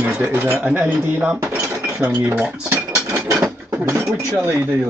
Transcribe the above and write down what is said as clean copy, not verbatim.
Moved it is an LED lamp showing you what. Which LED